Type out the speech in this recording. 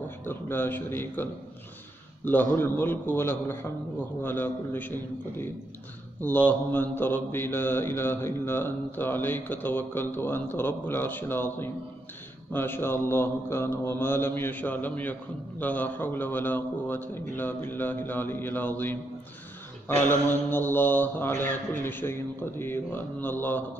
وحده لا شريك له، له الملك وله الحمد وهو على كل شيء قدير. اللهم أنت ربي لا إله إلا أنت، عليك توكلت وأنت رب العرش العظيم. ما شاء الله كان وما لم يشاء لم يكن، لا حول ولا قوة إلا بالله العلي العظيم. أعلم أن الله على كل شيء قدير وأن الله.